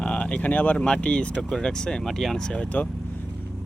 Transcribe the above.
এখানে আবার মাটি স্টক করে রাখছে, মাটি আনছে হয়তো।